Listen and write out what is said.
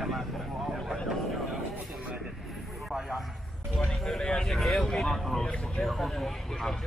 Maatalousmuseo-osuuskunnan.